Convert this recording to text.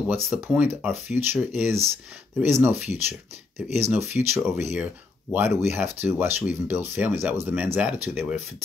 What's the point? Our future is, there is no future. There is no future over here. Why do we have to, why should we even build families? That was the men's attitude. They were